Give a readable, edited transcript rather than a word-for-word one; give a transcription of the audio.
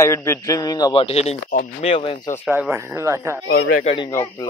I would be dreaming about hitting a million subscribers or recording a vlog.